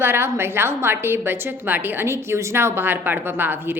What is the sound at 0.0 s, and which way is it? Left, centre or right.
A woman's voice, right.